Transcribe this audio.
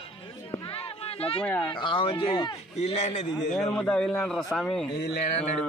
నేను ముద్ద వెళ్ళినాను రా స్వామి.